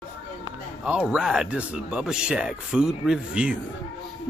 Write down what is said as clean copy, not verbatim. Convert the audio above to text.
All right, this is Bubba Shack Food Review.